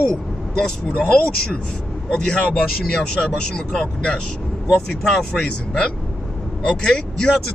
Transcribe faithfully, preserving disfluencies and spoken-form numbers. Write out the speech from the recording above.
Gospel, the whole truth of Yahweh Bashem Yahushai Bashem Kodash. Roughly paraphrasing, man. Okay? You have to